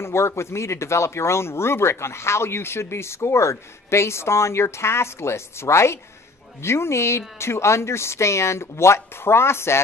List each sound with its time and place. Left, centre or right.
0.0 s speech: left